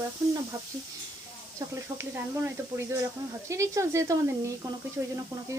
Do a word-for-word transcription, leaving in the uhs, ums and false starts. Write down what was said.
এখন না ভাবছি চকলেট ফকলেট আনবো, নয়তো পরিয়ে দেবো, এরকম ভাবছি। রিচুয়াল যেহেতু আমাদের নেই কোনো কিছু, ওই জন্য কোনো কিছু।